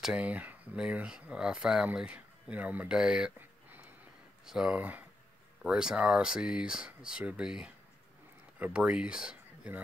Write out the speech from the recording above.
Team, me, our family, you know, my dad. So racing RCs should be a breeze.